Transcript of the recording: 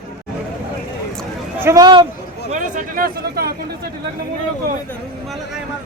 शुभम, वड्यासाठी नाही असं नको, कोंडीसाठी लग्न मोडू नको.